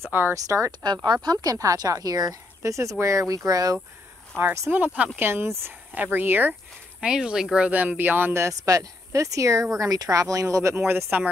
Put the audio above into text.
Our start of our pumpkin patch out here. This is where we grow our Seminole pumpkins every year. I usually grow them beyond this, but this year we're going to be traveling a little bit more this summer.